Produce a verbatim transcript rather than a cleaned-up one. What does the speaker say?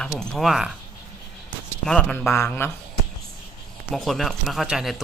ผมเพราะว่า Malot มันบางเนาะ บางคนไม่ไม่เข้าใจในตัว